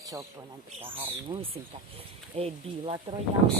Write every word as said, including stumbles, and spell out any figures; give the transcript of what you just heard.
Поглянь, така гарнюсінька. Е, Біла троянда.